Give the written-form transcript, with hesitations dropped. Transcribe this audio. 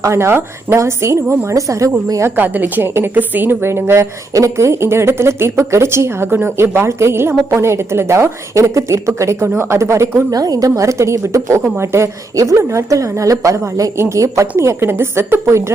ஆனா நான் சீனுவை மனசார உண்மையா காதலிச்சேன். எனக்கு சீனு வேணுங்க. எனக்கு இந்த இடத்துல தீர்ப்பு கிடைச்சே ஆகணும். என் வாழ்க்கை இல்லாம போன இடத்துலதான் எனக்கு தீர்ப்பு கிடைக்கணும். அது வரைக்கும் நான் இந்த மரத்தடியை விட்டு போக மாட்டேன். எவ்வளவு நாட்கள் ஆனாலும் பரவாயில்ல, இங்கேயே பட்னியா கிடந்து செத்து போயிடுறேன்.